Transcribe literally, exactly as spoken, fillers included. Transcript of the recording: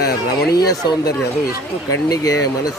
ರಮಣೀಯ ಸೌಂದರ್ಯ ಅದು ಎಷ್ಟು ಕಣ್ಣಿಗೆ ಮನಸ್ಸಿಗೆ.